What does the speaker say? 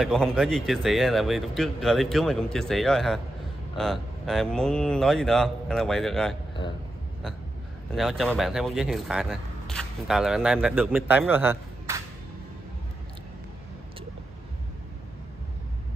Cũng không có gì chia sẻ là vì lúc trước clip trước mình cũng chia sẻ rồi ha. Ai muốn nói gì nữa không? Hay là vậy được rồi. Anh cho mấy bạn thấy bóng giấy hiện tại này. Hiện tại là anh em đã được mít 8 rồi ha.